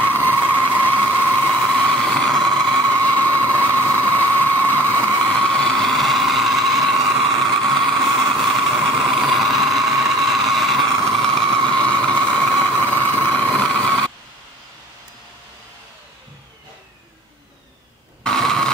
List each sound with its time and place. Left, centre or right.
0.0 s vehicle: left
1.5 s vehicle: centre
18.2 s a sound: centre